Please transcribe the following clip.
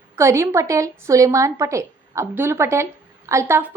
Karim Patel, Suleman Patel, Abdul Patel, Altaf.